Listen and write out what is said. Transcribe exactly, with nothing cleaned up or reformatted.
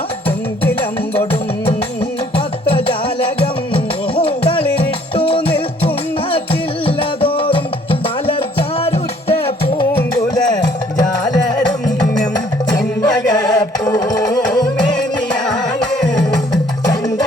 കൊങ്കിലമ്പൊടും പത്രജാലകം തളിരിട്ടു നിൽക്കുന്ന ചില്ലതോറും മലർച്ചാരുറ്റ പൂങ്കുല ജാലരമ്യം. ചെമ്പക പൂമേനിയാണ്.